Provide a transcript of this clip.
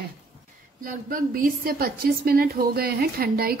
लगभग 20 से 25 मिनट हो गए हैं ठंडाई।